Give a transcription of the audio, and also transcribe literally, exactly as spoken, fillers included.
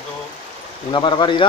Una barbaridad.